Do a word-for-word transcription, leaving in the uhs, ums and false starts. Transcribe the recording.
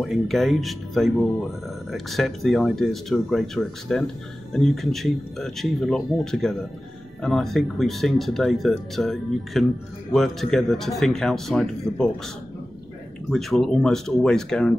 Engaged, they will uh, accept the ideas to a greater extent, and you can achieve, achieve a lot more together. And I think we've seen today that uh, you can work together to think outside of the box, which will almost always guarantee.